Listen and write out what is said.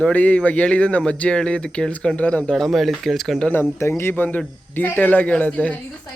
ನೋಡಿ, ಇವಾಗ ಹೇಳಿದ್ದು ನಮ್ಮ ಅಜ್ಜಿ ಹೇಳಿದ್ದು ಕೇಳಿಸ್ಕೊಂಡ್ರೆ, ನಮ್ಮ ದೊಡ್ಡಮ್ಮ ಹೇಳಿದ್ದು ಕೇಳಿಸ್ಕೊಂಡ್ರೆ, ನಮ್ಮ ತಂಗಿ ಬಂದು ಡೀಟೇಲಾಗಿ ಹೇಳೋದೆ.